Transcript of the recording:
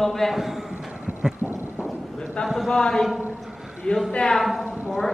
Little bit. Lift up the body, heels down, support.